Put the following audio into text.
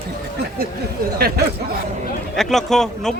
1,90,000।